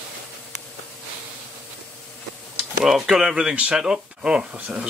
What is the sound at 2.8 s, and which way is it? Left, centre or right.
Speech, centre.